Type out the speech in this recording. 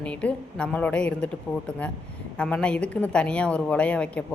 பண்ணிட்டு நம்மளோட இருந்துட்டு போகட்டுங்க. நம்ம என்ன இதுக்குன்னு தனியாக ஒரு ஒலையை வைக்க.